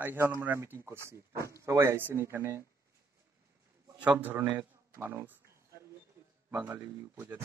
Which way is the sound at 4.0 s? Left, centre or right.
Right.